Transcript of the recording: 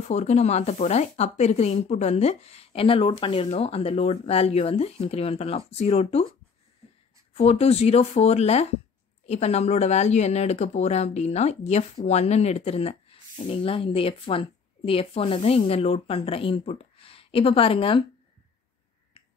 4க்கு நான் மாற்ற போகிறேன். அப்போ இருக்கிற இன்புட் வந்து என்ன லோட் பண்ணியிருந்தோம், அந்த லோட் வேல்யூ வந்து இன்க்ரிமெண்ட் பண்ணலாம். 0 2 4204ல் இப்போ நம்மளோட வேல்யூ என்ன எடுக்க போகிறேன் அப்படின்னா F1ன்னு எடுத்திருந்தேன் இல்லைங்களா? இந்த F1 தான் இங்கே லோட் பண்ணுறேன் இன்புட். இப்போ பாருங்கள்.